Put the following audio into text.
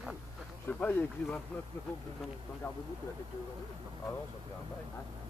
Je sais pas, il y a écrit 29 novembre. Ton garde-boue, tu l'as fait aujourd'hui? Ah non, ça fait un bail.